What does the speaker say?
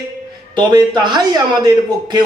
তবে তাহাই আমাদের পক্ষে।